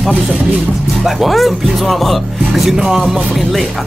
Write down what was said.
Pop me some beans. Like, what? Some beans when I'm up. Cause you know I'm motherfucking lit. I